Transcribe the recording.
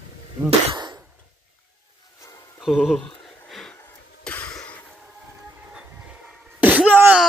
Oh.